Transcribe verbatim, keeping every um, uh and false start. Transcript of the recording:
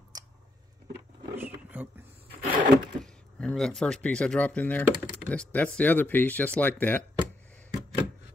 Oh. Remember that first piece I dropped in there? This, that's the other piece, just like that.